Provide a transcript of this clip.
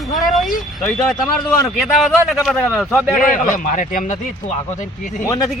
તો ઈ તો હવે તમારે જોવાનું કેતા હોય તો ને કે બધા સો બેઠો એકલો. હવે મારે ટેમ નથી, તું આગો થઈને કે. હું નથી.